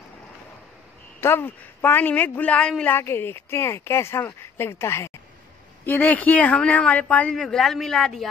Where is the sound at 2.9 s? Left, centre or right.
Left.